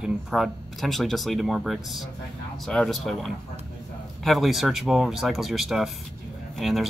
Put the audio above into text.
Can potentially just lead to more bricks, so I would just play 1. Heavily searchable, recycles your stuff, and there's